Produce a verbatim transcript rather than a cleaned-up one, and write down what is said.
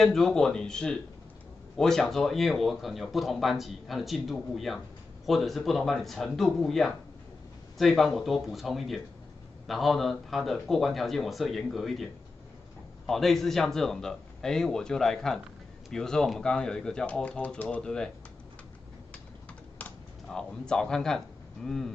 如果你是，我想说，因为我可能有不同班级，它的进度不一样，或者是不同班级程度不一样，这一班我多补充一点，然后呢，它的过关条件我设严格一点，好，类似像这种的，哎，我就来看，比如说我们刚刚有一个叫 Auto Draw，对不对？好，我们找看看，嗯。